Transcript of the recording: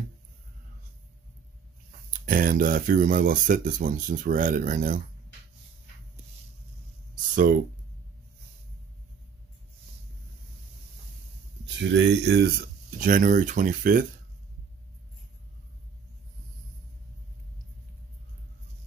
And I figure we might as well set this one since we're at it right now. So today is January 25th.